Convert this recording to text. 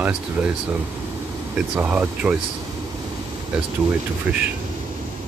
Nice today, so it's a hard choice as to where to fish.